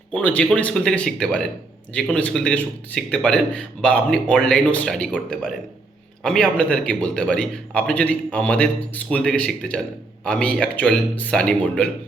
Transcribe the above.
যে কোনো স্কুল থেকে শিখতে পারেন, যে কোনো স্কুল থেকে শিখতে পারেন বা আপনি অনলাইনেও স্টাডি করতে পারেন। আমি আপনাদেরকে বলতে পারি, আপনি যদি আমাদের স্কুল থেকে শিখতে চান, আমি অ্যাকচুয়াল সানি মণ্ডল।